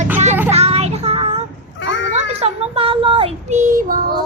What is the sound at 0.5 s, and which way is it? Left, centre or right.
Child singing, right.